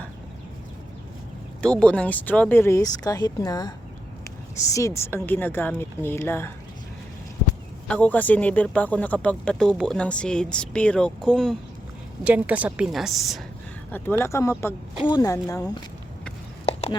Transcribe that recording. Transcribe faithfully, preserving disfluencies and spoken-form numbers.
Tubo ng strawberries kahit na seeds ang ginagamit nila. Ako kasi never pa ako nakapagpatubo ng seeds, pero kung dyan ka sa Pinas at wala kang mapagkunan ng.